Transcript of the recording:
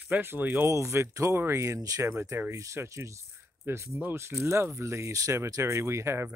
Especially old Victorian cemeteries, such as this most lovely cemetery we have.